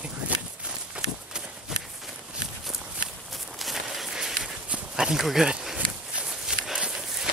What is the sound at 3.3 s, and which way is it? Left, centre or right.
Walk, centre.